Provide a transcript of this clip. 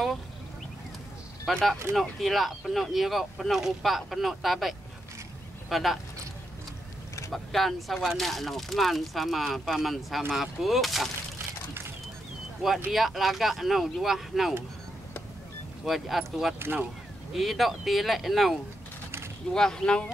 Padeak penok kilak, penok nyirok, penok upak, penok tabek. Padeak bakan sawa aneak nau, keman sama, paman sama puk. Wak diak lagak nau, juah nau. Wak jaat tuat nau. Idok tilek nau, juah nau.